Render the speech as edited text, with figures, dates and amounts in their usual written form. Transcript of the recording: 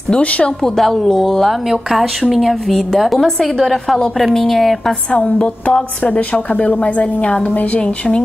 Do shampoo da Lola, Meu Cacho Minha Vida. Uma seguidora falou pra mim passar um botox pra deixar o cabelo mais alinhado, mas gente, a mim